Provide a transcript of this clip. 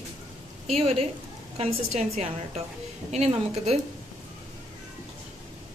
ഈ ഒരു കൺസിസ്റ്റൻസിയാണ് കേട്ടോ. ഇനി നമുക്കിത്